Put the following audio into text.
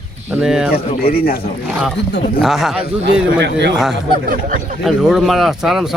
અને હા હા. આ દૂધ ડેરી મંત્રી. અને રોડ મારા સારામાં.